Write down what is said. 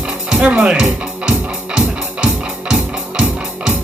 Everybody.